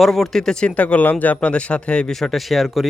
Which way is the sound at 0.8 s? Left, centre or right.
Left.